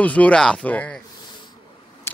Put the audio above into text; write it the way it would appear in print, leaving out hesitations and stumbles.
Usurato.